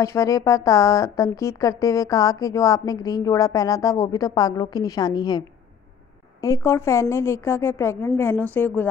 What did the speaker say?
मशवरे पर तनकीद करते हुए कहा कि जो आपने ग्रीन जोड़ा पहना था वो भी तो पागलों की निशानी है। एक और फ़ैन ने लिखा कि प्रेग्नेंट बहनों से।